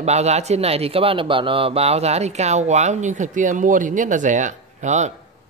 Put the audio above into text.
Báo giá trên này thì các bạn bảo là báo giá thì cao quá, nhưng thực tế mua thì nhất là rẻ. Đó.